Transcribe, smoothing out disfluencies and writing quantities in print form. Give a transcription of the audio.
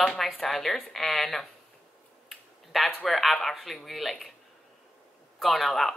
Love my stylers, and that's where I've actually really like gone all out.